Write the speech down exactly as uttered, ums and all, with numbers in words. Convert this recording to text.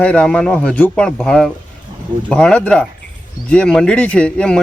રામાનો હજુ પણ ભા- ભાણદરા જે મંડળી છે એ.